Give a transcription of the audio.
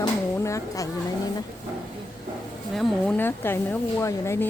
หมูเนื้อไก่อยู่ในนี้นะ เนื้อหมูเนื้อไก่เนื้อวัวอยู่ในนี้